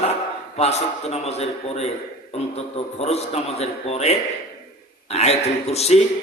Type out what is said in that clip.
পাঁচ ওয়াক্ত নামাজের পরে, অন্তত ফরজ নামাজের পরে আয়াতুল কুরসি।